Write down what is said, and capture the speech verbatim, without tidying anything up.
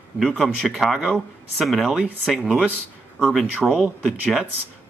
Newcomb, Chicago, Simonelli, Saint Louis, Urban Troll, the Jets,